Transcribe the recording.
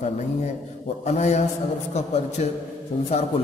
नहीं है और अनायास अगर उसका परिचय संसार को।